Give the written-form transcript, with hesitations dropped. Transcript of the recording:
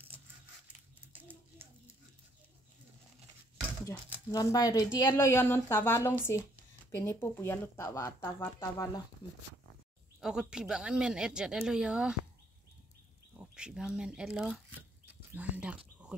Jo, non bai ready etlo yo, non tawa alongsi. Pine po pu ya lo tawa, tawa, tawa lo. Ok phi abang men et jat etlo yo. Ok phi abang men etlo. Non dak.